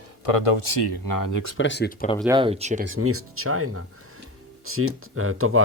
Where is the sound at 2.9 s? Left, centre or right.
Right.